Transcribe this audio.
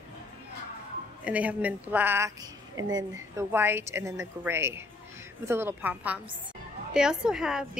And they have them in black, and then the white, and then the gray with the little pom-poms. They also have